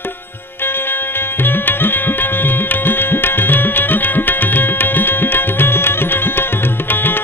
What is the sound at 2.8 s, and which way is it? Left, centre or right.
Music, left.